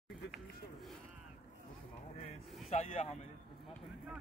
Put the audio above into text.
C'est ça hier, hein, mais.